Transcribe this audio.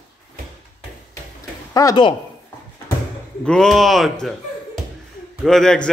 Ado. Good. Good exercise.